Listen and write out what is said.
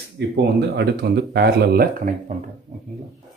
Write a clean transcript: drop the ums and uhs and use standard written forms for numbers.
இப்போ வந்து அடுத்து வந்து பேரலில் கனெக்ட் பண்ணுறோம். ஓகேங்களா?